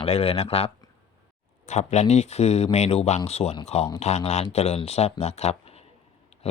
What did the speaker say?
ได้เลยนะครับ ครับและนี่คือเมนูบางส่วนของทางร้านเจริญแซ่บนะครับ